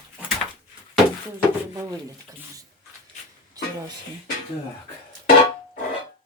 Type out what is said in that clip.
Це вже треба вилять, звісно. Вчорашній. Так.